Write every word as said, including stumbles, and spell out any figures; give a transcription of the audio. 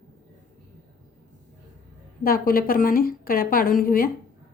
दाखवल्याप्रमाणे कळ्या पाडून घेऊया.